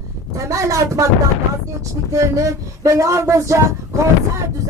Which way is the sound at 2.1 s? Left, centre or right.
Right.